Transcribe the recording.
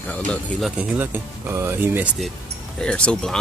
Oh, look, he looking, he looking. He missed it. They are so blind.